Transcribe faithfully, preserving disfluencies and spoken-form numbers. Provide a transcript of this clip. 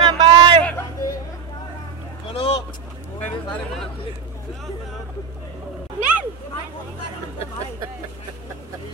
Bye. चलो।